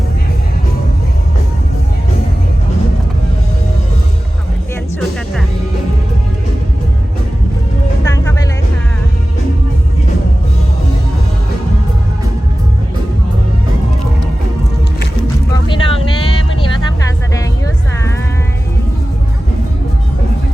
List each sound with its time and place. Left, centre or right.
4.9 s music: centre
8.0 s music: centre
15.6 s vehicle: centre